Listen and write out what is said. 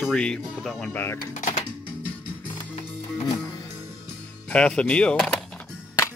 3. We'll put that one back. Path of Neo.